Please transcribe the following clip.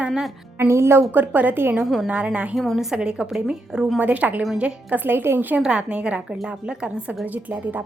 जाणार आणि लवकर परत येणं होणार नाही, म्हणून सगळे कपडे मी रूममध्येच टाकले. म्हणजे कसलंही टेन्शन राहत नाही घराकडलं आपलं, कारण सगळं जिथल्या तिथं.